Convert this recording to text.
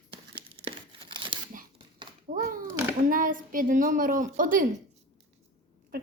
Да. Вау! У нас під номером 1.